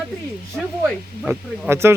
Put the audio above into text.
Смотри, живой. А це